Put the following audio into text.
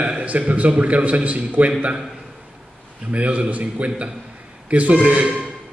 Se empezó a publicar en los años 50, a mediados de los 50, que es sobre